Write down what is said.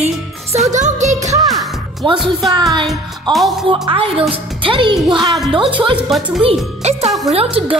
So don't get caught. Once we find all four items, Teddy will have no choice but to leave. It's time for him to go.